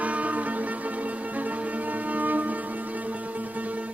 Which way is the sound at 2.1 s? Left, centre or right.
Right.